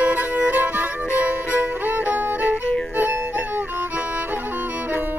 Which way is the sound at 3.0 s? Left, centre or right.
Right.